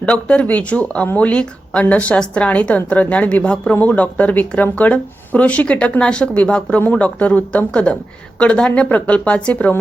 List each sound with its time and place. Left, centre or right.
0.0 s speech: centre